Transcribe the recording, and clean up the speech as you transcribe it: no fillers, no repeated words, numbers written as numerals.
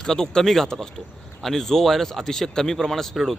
का तो कमी घातक असतो आणि जो व्हायरस अतिशय कमी प्रमाणात स्प्रेड होतो.